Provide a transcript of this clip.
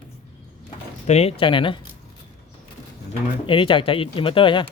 ตัวนี้จากไหนนะ ใช่ไหม อันนี้จากอินเวอร์เตอร์ใช่ไหม?